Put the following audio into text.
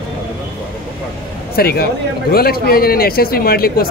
ಅದನ್ನು ಪ್ರಾರಂಭ ಮಾಡ್ತೀವಿ. ಸರ್, ಈಗ ಗೃಹಲಕ್ಷ್ಮಿ ಯೋಜನೆಯನ್ನು ಯಶಸ್ವಿ ಮಾಡಲಿಕ್ಕೋಸ್ಕರ.